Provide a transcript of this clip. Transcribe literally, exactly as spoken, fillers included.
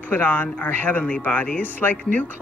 Put on our heavenly bodies like new clothes.